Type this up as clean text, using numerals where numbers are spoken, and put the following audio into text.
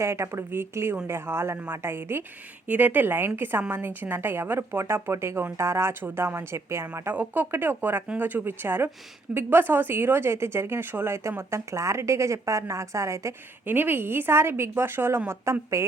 అయ్యేటప్పుడు వీక్లీ ఉండే హాల్ అనమాట ఇది. ఇదైతే లైన్కి సంబంధించిందంట. ఎవరు పోటా పోటీగా ఉంటారా చూద్దామని చెప్పి అనమాట. ఒక్కొక్కటి ఒక్కో రకంగా చూపించారు. Big boss house ఈ రోజు అయితే జరిగిన షోలో అయితే మొత్తం క్లారిటీగా చెప్పారు నాకు సార్ అయితే. ఎనీవే ఈసారి బిగ్ బాస్ షోలో మొత్తం.